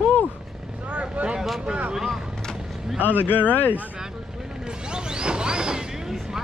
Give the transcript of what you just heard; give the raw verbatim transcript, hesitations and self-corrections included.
Woo. That was a good race.